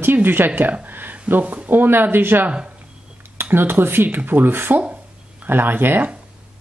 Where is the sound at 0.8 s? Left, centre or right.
Right.